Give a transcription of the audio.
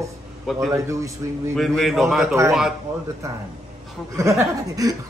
What All I do is win, win, win, win, no all the time. matter What. All the time.